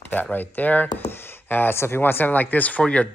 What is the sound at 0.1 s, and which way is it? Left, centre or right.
Speech, left.